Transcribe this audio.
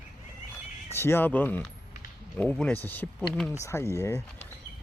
지압은 5분에서 10분 사이에.